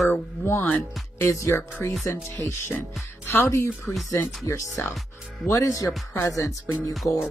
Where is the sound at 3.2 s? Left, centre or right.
Left.